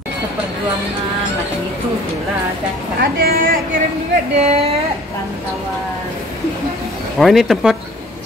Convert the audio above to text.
Seperjuangan macam itu lah. Adek, kirim duit, Dek. Pantauan. Oh, ini tempat.